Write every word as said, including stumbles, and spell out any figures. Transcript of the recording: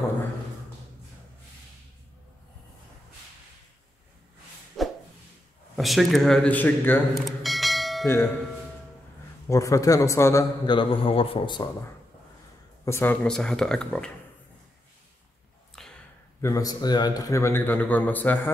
هنا. الشقة هذه شقة هي غرفتين وصالة، قلبوها غرفة وصالة، فصارت مساحتها أكبر بمس... يعني تقريبا نقدر نقول مساحة.